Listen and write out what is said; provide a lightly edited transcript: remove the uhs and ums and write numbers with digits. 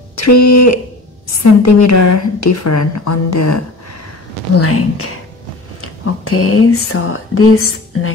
3 centimeter different on the length. Okay, so this neck.